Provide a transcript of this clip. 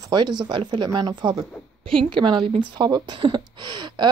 Gefreut. Ist auf alle Fälle in meiner Farbe Pink, in meiner Lieblingsfarbe.